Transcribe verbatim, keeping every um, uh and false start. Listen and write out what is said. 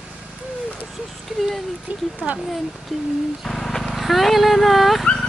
Hi, Elena.